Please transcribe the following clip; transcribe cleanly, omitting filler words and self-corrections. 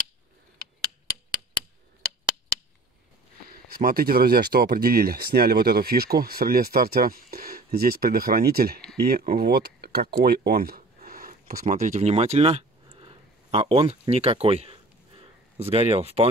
Смотрите, друзья, что определили. Сняли вот эту фишку с реле стартера. Здесь предохранитель. И вот какой он. Посмотрите внимательно. А он никакой. Сгорел. Вполне.